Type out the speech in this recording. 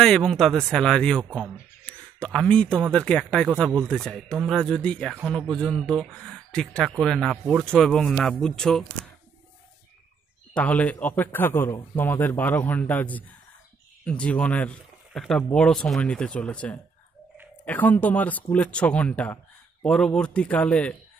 এবং তাদের স্যালারিও কম। তো আমি তোমাদেরকে একটাই কথা বলতে চাই, তোমরা যদি এখনও পর্যন্ত ঠিকঠাক করে না পড়ছো এবং না বুঝছো, তাহলে অপেক্ষা করো, তোমাদের 12 ঘন্টা জীবনের একটা বড় সময় নিতে চলেছে। এখন তোমার স্কুলের 6 ঘন্টা, পরবর্তীকালে।